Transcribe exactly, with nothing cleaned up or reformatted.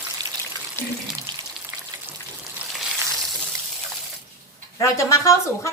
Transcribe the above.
เราจะมาเข้าสู่ขั้น